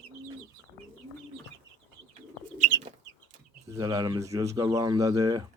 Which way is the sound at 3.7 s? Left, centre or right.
Centre.